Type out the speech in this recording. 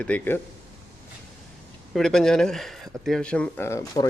ഇവിടെ ഇപ്പം ഞാൻ അത്യാവശ്യം പുറകിൽ.